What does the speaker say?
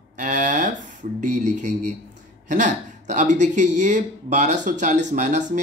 FD लिखेंगे, है ना। तो अभी देखिए ये 1240 माइनस में।